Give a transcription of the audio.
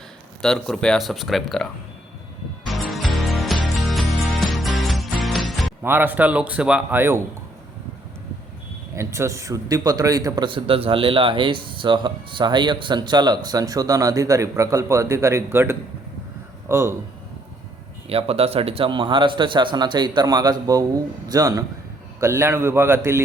तर कृपया सबस्क्राईब करा. महाराष्ट्र लोकसेवा आयोग यांचं शुद्धीपत्र इथे प्रसिद्ध झालेलं आहे. सहाय्यक संचालक, संशोधन अधिकारी, प्रकल्प अधिकारी गट अ या पदासाठीचा महाराष्ट्र शासनाच्या इतर मागास बहुजन कल्याण विभागातील.